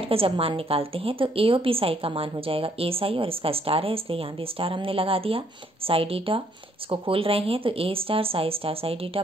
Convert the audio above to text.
का जब मान निकालते हैं तो AOP Sai का मान हो जाएगा ए साई और इसका स्टार है इसलिए यहाँ भी स्टार हमने लगा दिया, साई डी टॉ। इसको खोल रहे हैं तो A star psi star psi d tau।